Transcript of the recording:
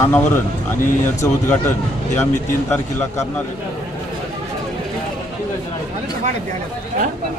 अनावरण आणि याचं उद्घाटन हे आम्ही 3 तारखेला करणार आहे.